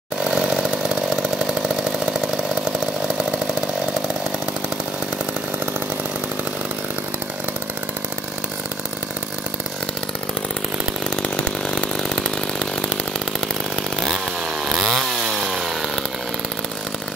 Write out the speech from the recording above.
(no speech)